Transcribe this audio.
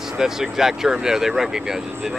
That's the exact term there. They recognize it.